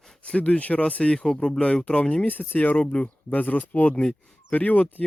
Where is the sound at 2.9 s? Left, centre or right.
Left.